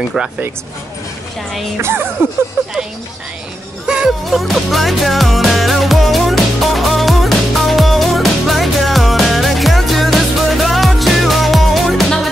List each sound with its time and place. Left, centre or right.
1.8 s speech: right
2.6 s music: right
3.8 s music: centre